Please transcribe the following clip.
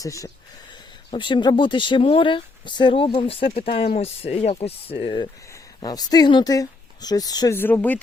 Ще. В общем, роботи ще море, все робимо, все питаємось якось встигнути, щось зробити.